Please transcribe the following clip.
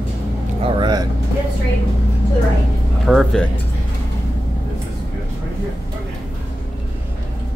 All right. Get straight to the right. Perfect. This is good. Right here. Okay.